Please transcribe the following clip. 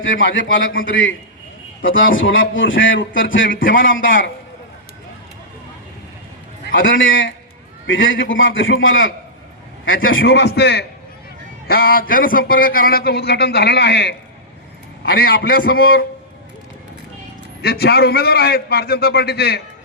माजी पालकमंत्री तथा सोलापूर शहर उत्तरचे विद्यमान आमदार आदरणीय विजयजी कुमार देशमुख मालक यांच्या शुभ हस्ते ह्या जनसंपर्क कार्यालयाचं उद्घाटन झालेलं आहे. आणि आपल्यासमोर जे चार उमेदवार आहेत भारतीय जनता पार्टीचे.